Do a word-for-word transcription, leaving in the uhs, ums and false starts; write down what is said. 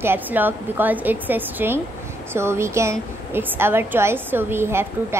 Caps lock because it's a string, so we can, it's our choice, so we have to type.